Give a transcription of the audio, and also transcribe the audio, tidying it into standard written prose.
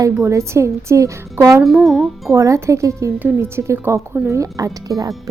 তাই বলেছেন যে কর্ম করা থেকে কিন্তু নিজেকে কখনোই আটকে রাখবে।